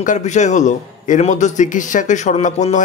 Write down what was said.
বিষয় হলো, এর মধ্যে চিকিৎসকের শরণাপন্ন।